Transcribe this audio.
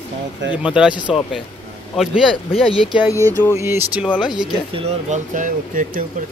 ये मद्रासी सौंफ है। और भैया ये क्या है, ये जो ये स्टील वाला, ये क्या है? सिल्वर बल्ब है, वो केक के ऊपर।